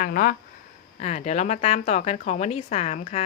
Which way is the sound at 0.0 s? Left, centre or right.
Left.